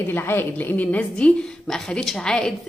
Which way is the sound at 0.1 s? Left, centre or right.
Left.